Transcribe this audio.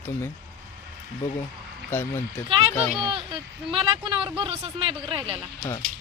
तुम्ही बघू काय म्हणतात. काय बघू, मला कुणावर भरोसाच नाही बघ राहिलेला. हां.